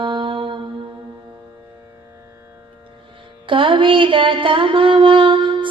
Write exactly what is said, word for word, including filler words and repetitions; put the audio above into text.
ಕವಿದ ತಮವ.